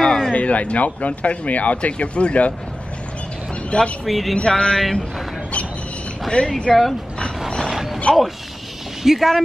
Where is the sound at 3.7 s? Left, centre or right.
Left.